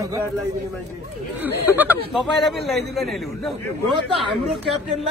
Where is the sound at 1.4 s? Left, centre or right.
Centre.